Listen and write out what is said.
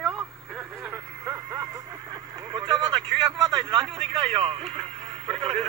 こっちはまだ900番台で何もできないよ。これから。